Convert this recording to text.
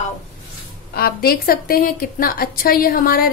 आप देख सकते हैं कितना अच्छा ये हमारा।